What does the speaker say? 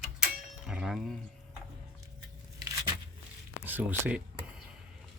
Run. Susi.